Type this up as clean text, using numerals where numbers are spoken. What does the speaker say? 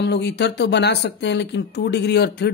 हम लोग ईथर तो बना सकते हैं, लेकिन 2 डिग्री और 3।